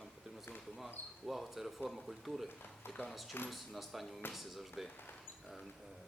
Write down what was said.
Нам потрібно звернути увагу, це реформа культури, яка у нас чомусь на останньому місці завжди.